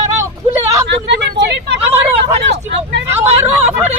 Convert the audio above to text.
তারা খুলে আম দুর্নীতি করেছে। আমারও অফার এসেছিল, আমারও অফার।